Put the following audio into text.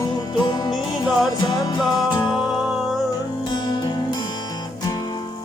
ตรงนี้นานแสนนาน